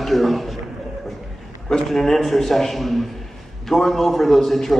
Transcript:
Question and answer session, going over those intro.